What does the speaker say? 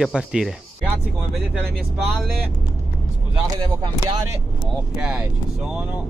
A partire. Ragazzi, come vedete alle mie spalle, scusate, devo cambiare. Ok, ci sono.